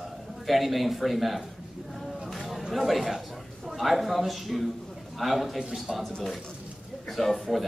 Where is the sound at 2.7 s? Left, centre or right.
Centre.